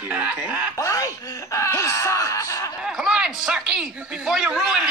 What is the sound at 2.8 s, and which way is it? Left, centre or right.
A man's voice, centre.